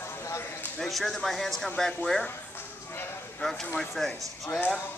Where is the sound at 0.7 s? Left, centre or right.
Centre.